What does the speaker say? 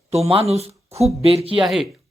तो माणूस खूप बेरकी आहे.